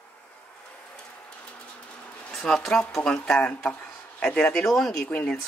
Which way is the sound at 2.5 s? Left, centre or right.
Left.